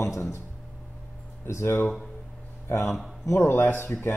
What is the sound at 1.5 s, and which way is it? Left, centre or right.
Speech, left.